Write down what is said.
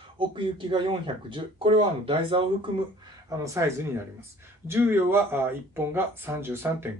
奥行きが410、これは台座を含むサイズになります。重量は1本が33.5